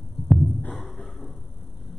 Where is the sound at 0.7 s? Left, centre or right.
Centre.